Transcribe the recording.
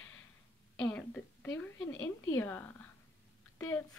And they were in India. That's